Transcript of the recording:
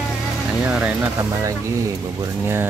Ayo Reno tambah lagi buburnya.